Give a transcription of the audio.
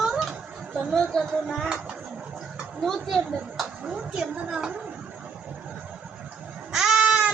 90 90 180. 180?